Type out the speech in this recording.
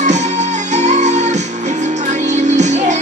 It's a party in the